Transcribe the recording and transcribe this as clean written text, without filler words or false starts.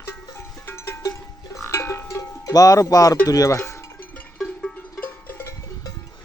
Bağırıp bağırıp duruyor bak.